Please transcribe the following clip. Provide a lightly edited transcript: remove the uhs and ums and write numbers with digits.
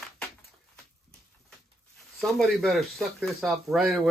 Somebody better suck this up right away.